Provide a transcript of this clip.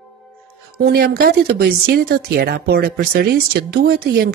Unë jam gati të bëj zgjedhje të tjera, por e përsëris që duhet të jenë.